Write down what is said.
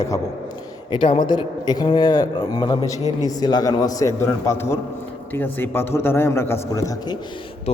দেখাবো। এটা আমাদের এখানে মানে মেশিনের নিচে লাগানো আছে এক ধরনের পাথর, ঠিক আছে। এই পাথর দ্বারাই আমরা কাজ করে থাকি। তো।